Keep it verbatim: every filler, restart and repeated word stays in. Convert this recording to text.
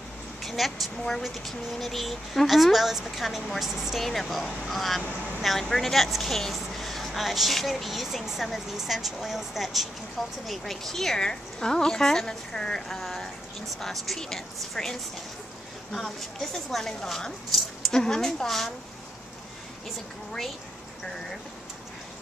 Connect more with the community, Mm-hmm. as well as becoming more sustainable. Um, now, in Bernadette's case, uh, she's going to be using some of the essential oils that she can cultivate right here in Oh, okay. some of her uh, in-spa treatments. For instance, um, this is lemon balm. And Mm-hmm. lemon balm is a great herb.